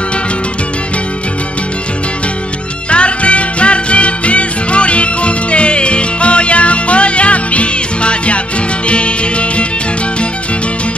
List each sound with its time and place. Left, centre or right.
2.9 s music: left